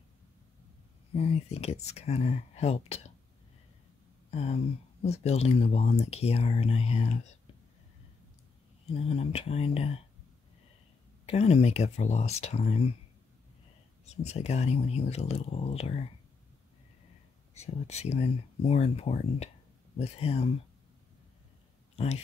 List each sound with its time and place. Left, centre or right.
1.1 s speech: left
4.3 s speech: left
8.9 s speech: left
11.2 s speech: left
14.0 s speech: left
17.6 s speech: left
21.9 s speech: left